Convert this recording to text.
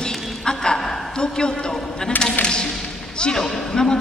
赤、東京都田中選手、白、熊本。